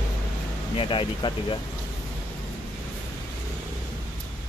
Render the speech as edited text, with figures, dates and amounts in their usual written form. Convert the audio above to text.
Ini ada ID card juga.